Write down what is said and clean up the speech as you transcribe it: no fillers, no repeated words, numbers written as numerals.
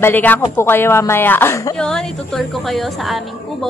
Balikan ko po kayo mamaya. Yun, itutour ko kayo sa aming kubo.